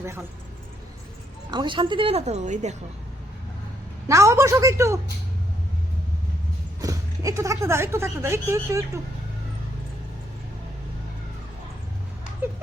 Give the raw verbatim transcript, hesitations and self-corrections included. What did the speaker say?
এখন আমাকে শান্তি দেবে না তো। এই দেখো না, ও বসুক একটু, একটু থাকতে দাও, একটু থাকতে দাও, একটু একটু একটু।